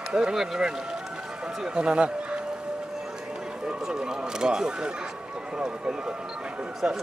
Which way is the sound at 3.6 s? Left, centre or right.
Centre.